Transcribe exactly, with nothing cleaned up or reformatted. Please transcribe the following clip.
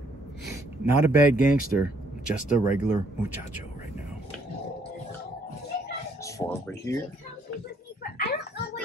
Not a bad gangster, just a regular muchacho right now. Four over here.